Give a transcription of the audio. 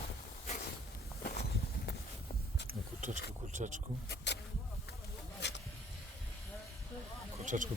No kurczaczku, kurczaczku. Kurczaczku.